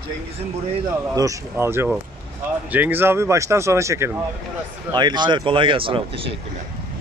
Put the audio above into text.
Cengiz'in burayı da al abi. Dur alacağım abi. Cengiz abi baştan sona çekelim. Abi burası böyle. Hayırlı işler, kolay gelsin abi. Teşekkürler.